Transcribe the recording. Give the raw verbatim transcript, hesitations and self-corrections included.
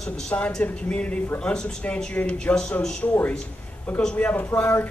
Of the scientific community for unsubstantiated just so stories because we have a prior.